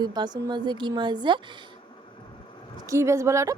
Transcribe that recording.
বাসন মাজছে কি মাজছে, কি বেশ বলে ওটা।